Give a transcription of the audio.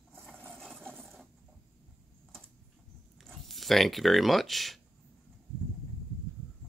Thank you very much.